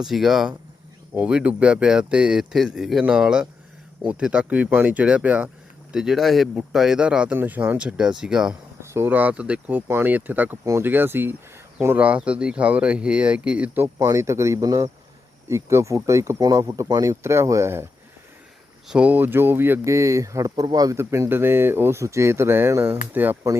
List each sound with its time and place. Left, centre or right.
0.0 s speech: centre
1.2 s speech: centre
5.9 s speech: centre
8.8 s a sound: right
9.0 s speech: right
11.9 s speech: centre
13.7 s speech: right
18.9 s speech: centre
19.8 s speech: right